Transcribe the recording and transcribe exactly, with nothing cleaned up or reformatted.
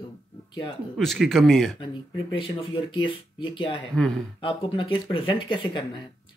क्या उसकी कमी है। हाँ जी, preparation of your case ये क्या है, आपको अपना केस प्रेजेंट कैसे करना है।